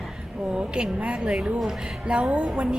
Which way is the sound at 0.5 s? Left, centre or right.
Centre.